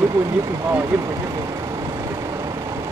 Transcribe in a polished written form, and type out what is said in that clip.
一半一半哦，一半一半。